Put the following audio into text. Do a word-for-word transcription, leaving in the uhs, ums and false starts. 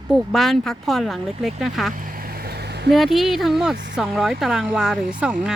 ปลูกบ้านพักผ่อนหลังเล็ก ๆนะคะ เนื้อที่ทั้งหมด สองร้อย ตารางวาหรือ สอง งาน